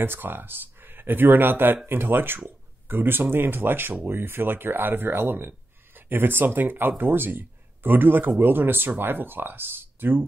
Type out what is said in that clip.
Class. If you are not that intellectual, go do something intellectual where you feel like you're out of your element. If it's something outdoorsy, go do like a wilderness survival class. Do